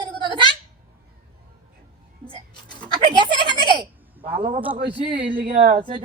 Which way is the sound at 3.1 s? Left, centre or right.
Centre.